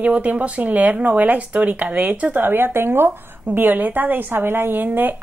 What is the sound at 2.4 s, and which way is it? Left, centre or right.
Speech, right.